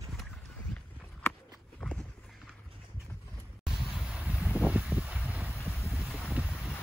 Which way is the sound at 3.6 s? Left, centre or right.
Centre.